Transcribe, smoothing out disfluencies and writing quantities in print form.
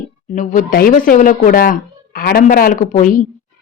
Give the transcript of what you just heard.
నువ్వు దైవ సేవలో కూడా ఆడంబరాలకు పోయి.